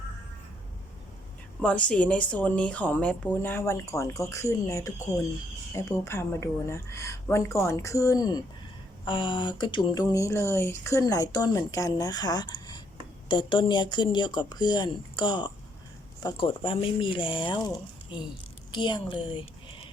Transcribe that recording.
บอนสีในโซนนี้ของแม่ปูนะวันก่อนก็ขึ้นนะทุกคนแม่ปูพามาดูนะ วันก่อนขึ้น กระจุ่มตรงนี้เลยขึ้นหลายต้นเหมือนกันนะคะ แต่ต้นนี้ขึ้นเยอะกว่าเพื่อนก็ ปรากฏว่าไม่มีแล้วนี่เกลี้ยงเลย